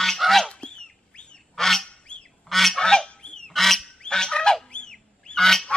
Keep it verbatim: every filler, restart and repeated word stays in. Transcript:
(no speech)